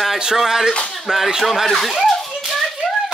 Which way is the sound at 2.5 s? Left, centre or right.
Centre.